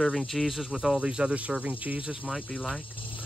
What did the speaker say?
Serving Jesus with all these others serving Jesus might be like.